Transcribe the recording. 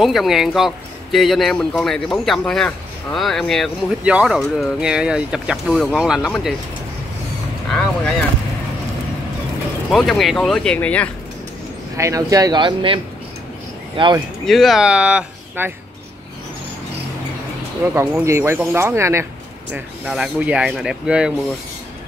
400 ngàn con, chia cho anh em mình con này thì 400 thôi ha. Đó, em nghe cũng hít gió rồi, nghe chập chập đuôi rồi ngon lành lắm anh chị. Đó mọi người nha. 400 ngàn con lửa chèn này nha. Thầy nào chơi gọi em. Rồi dưới đây có còn con gì quay con đó nha anh em. Nè, Đà Lạt đuôi dài nè, đẹp ghê không mọi người.